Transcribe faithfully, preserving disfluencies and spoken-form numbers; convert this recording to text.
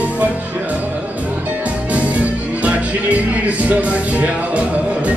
Начни сначала.